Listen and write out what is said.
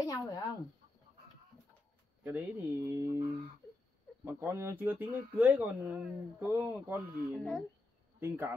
Nhau phải không? Cái đấy thì mà con chưa tính đến cưới, còn có con gì tình cảm.